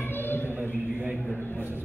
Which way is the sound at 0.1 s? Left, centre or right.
Left.